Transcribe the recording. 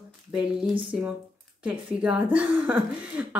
Bellissimo, che figata!